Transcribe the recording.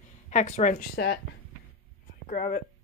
Hex wrench set. Grab it.